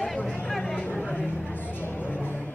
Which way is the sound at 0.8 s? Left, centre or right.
Left.